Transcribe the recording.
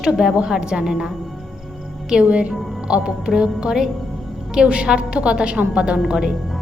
ব্যবহার জানে না। কেউ এর অপপ্রয়োগ করে, কেউ সার্থকতা সম্পাদন করে।